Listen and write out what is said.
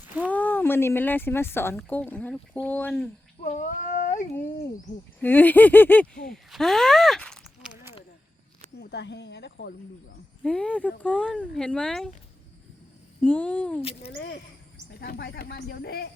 ໂອ້ ມື້ນີ້ແມ່ແລຊິມາສອນກຸ້ງນະທຸກຄົນ. ເວີຍ ງູ ຜູ້ งูตาแหได้คอเหลือง นี่ทุกคนเห็นไหม งู ไปทางไผทางมันเดี๋ยวนี้.